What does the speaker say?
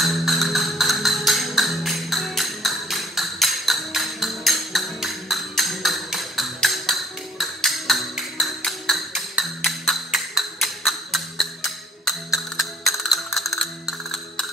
(no speech)